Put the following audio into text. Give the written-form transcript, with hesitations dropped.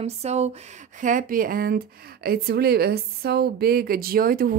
I'm so happy and it's really so big joy to